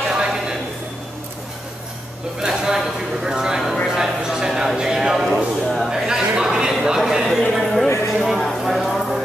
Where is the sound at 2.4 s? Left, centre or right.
Centre.